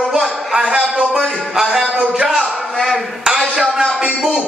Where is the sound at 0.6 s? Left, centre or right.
Right.